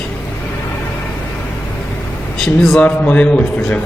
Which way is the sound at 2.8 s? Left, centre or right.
Centre.